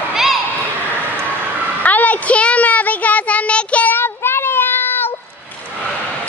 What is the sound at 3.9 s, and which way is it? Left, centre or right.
Child singing, left.